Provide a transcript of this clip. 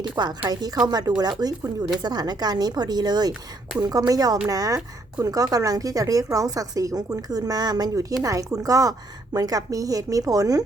ดีกว่าใครที่เข้ามาดูแล้วเอ้ยคุณอยู่ในสถานการณ์นี้พอดีเลย คุณก็ไม่ยอมนะ คุณก็กำลังที่จะเรียกร้องศักดิ์ศรีของคุณคืนมา มันอยู่ที่ไหนคุณก็เหมือนกับมีเหตุมีผล